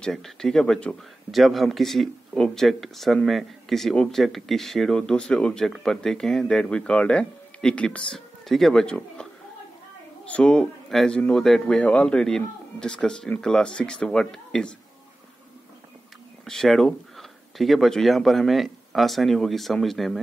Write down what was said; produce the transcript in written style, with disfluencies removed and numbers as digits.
ठीक है बच्चों, जब हम किसी ऑब्जेक्ट सन में किसी ऑब्जेक्ट की शेडो दूसरे ऑब्जेक्ट पर देखे हैं, that we called है इक्लिप्स। ठीक है बच्चों, so as you know that we have already discussed in class 6 what is shadow. ठीक है बच्चों, यहाँ पर हमें आसानी होगी समझने में।